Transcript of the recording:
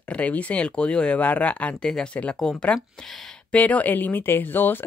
Revisen el código de barra antes de hacer la compra. Pero el límite es 2.